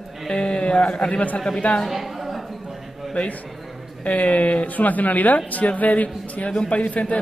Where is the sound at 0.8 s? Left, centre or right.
Left.